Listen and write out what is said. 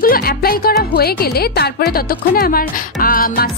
এগুলো অ্যাপ্লাই করা হয়ে গেলে তারপরে ততক্ষণে আমার।